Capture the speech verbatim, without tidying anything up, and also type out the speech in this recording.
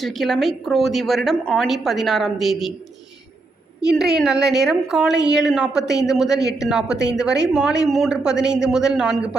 கிழமை, குரோதி வருடம் ஆனி பதினாறாம் தேதி. இன்றைய நல்ல நேரம் காலை ஏழு நாற்பத்தைந்து முதல் எட்டு நாற்பத்தைந்து வரை, மாலை மூன்று பதினைந்து முதல் நான்கு.